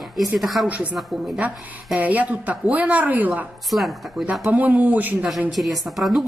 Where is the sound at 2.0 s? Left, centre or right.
Right.